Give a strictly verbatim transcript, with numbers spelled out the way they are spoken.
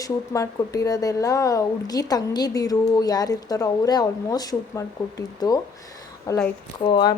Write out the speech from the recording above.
Shoot ಮಾಡಿಕೊಟ್ಟಿರೋದೆಲ್ಲ ಹುಡುಗಿ ತಂಗಿದಿರು ಯಾರಿರ್ತಾರೋ ಅವರೇ almost shoot ಮಾಡಿಕೊಟ್ಟಿದ್ದು. Like.